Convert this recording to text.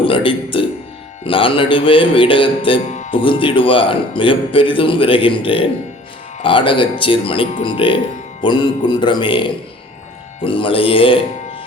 நடித்து நான் நடுவே வீடகத்தை புகுந்திடுவான் மிக பெரிதும் விரைகின்றேன். ஆடகச்சீர் மணிக்குன்றே பொன் குன்றமே பொன்மலையே.